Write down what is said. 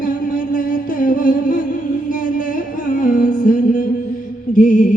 कमल तव मंगल आसन. घे.